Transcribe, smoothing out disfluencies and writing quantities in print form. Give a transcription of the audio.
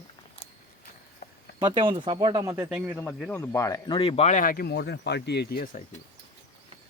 ಮತ್ತು ಒಂದು ಸಪೋಟ ಮತ್ತು ತೆಂಗಿನ ಮಧ್ಯದಲ್ಲಿ ಒಂದು ಬಾಳೆ. ನೋಡಿ, ಈ ಬಾಳೆ ಹಾಕಿ more than 48 years ಆಯ್ತು.